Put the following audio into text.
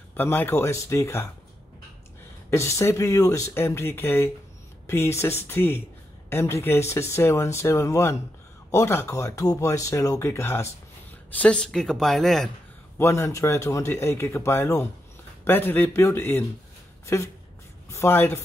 By micro SD card. Its CPU is MTK P60, MTK 6771, octa-core 2.0 GHz, 6 GB RAM, 128 GB ROM, battery built-in, 5.